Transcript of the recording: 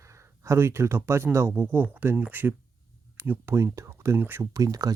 하루 이틀 더 빠진다고 보고 966포인트, 965포인트까지.